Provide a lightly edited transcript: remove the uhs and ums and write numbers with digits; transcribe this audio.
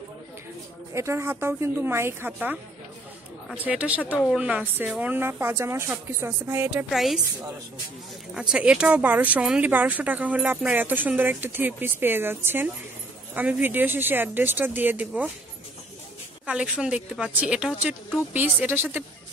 এটার হাতাও কিন্তু মাইক হাতা। আচ্ছা, এটার সাথে ওড়না আছে, ওড়না পাজামা সবকিছু আছে। ভাই, এটার প্রাইস? আচ্ছা, এটাও 1200, অনলি 1200 টাকা হলে আপনার এত সুন্দর একটা থ্রি পিস পেয়ে যাচ্ছেন। আমি ভিডিও শেষে অ্যাড্রেসটা দিয়ে দিব। কালেকশন দেখতে পাচ্ছি, এটা হচ্ছে টু পিস, এটার সাথে।